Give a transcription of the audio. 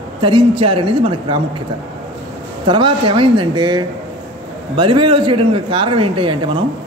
తరించారనేది మనకు ప్రాముఖ్యత. తర్వాత ఏమైందంటే బలివేలో చేయడానికి కారణం ఏంటి అంటే మనం